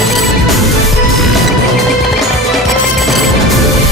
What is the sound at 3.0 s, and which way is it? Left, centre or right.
Music, centre.